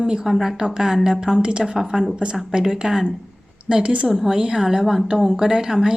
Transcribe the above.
มีความรักต่อกันและพร้อมที่จะฝ่าฟันอุปสรรคไปด้วยกัน ในที่สุดหัวอี้หาวและหวังตงก็ได้ทำให้